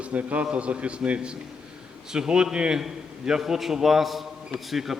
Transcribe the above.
Захисника та захисниці. Сьогодні я хочу вас, отці.